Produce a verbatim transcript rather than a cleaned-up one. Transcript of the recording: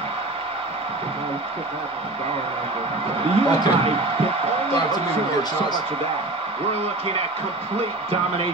The human Okay. body can only Time to move get shots. absorb so much of that. We're looking at complete domination.